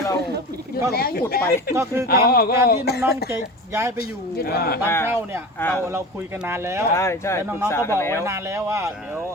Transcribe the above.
เรา หยุดแล้วหยุดแล้ว ก็คือการที่น้องๆจะย้ายไปอยู่บ้านเช่าเนี่ยเราคุยกันนานแล้ว ใช่ใช่ แล้วน้องๆก็บอกไว้นานแล้วว่าเดี๋ยว